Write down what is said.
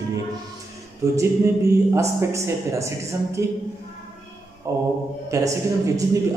लिए। तो जितने भी एस्पेक्ट्स हैं पैरासिटिज्म के, और पैरासिटिज्म के जितने भी।